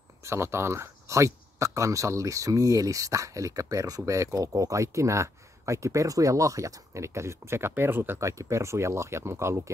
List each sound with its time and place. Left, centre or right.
0.2 s speech: right
8.2 s speech: right